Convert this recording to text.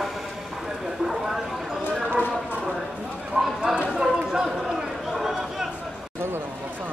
Ama baksana.